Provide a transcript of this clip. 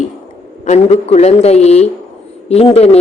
அன்பு குழந்தையே, இந்த